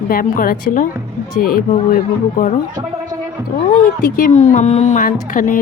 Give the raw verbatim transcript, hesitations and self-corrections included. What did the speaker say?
ব্যায়াম করাচ্ছিল যে এভাবে এভাবে করো। তো ওই দিকে মাম্মা মাঝখানে।